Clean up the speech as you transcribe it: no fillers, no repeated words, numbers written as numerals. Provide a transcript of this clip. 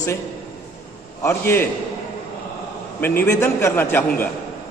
से। और ये मैं निवेदन करना चाहूँगा।